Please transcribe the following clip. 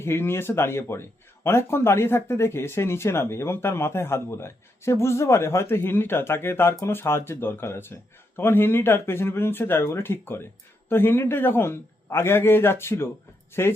হিরণী এসে দাঁড়িয়ে পড়ে। অনেকক্ষণ দাঁড়িয়ে থাকতে দেখে সে নিচে নামে এবং তার মাথায় হাত বোলায়। সে বুঝতে পারে হয়তো হিরণীটা তাকে তার কোনো সাহায্যের দরকার আছে। তখন হিরণীটার পেছন পেছন সে যাবে বলে ঠিক করে। তো হিরণীটা যখন আগে আগে যাচ্ছিল, সেই